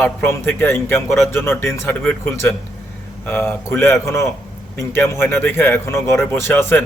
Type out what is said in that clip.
Platform থেকে income করার জন্য টিন সার্টিফিকেট খুলছেন, খুলে এখনও ইনকাম হয় না দেখে এখনও ঘরে বসে আছেন।